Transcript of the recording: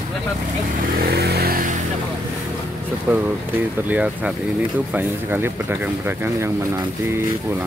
Seperti terlihat saat ini tuh banyak sekali pedagang-pedagang yang menanti pulang.